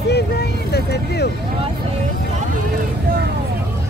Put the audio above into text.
Ainda, você viu? Nossa, esse é lindo!